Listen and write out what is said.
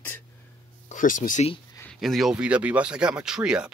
Christmassy in the old VW bus. I got my tree up.